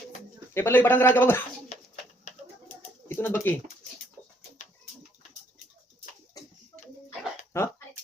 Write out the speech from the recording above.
ए पल्लवी, पटांग राज का बघ. इथूनच बघ की. हा.